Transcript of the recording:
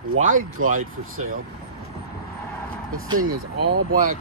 Wideglide for sale. This thing is all black.